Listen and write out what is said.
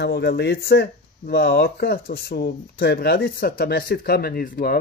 Evo ga lice, dva oka, to je bradica, tamesit kamen iz glave.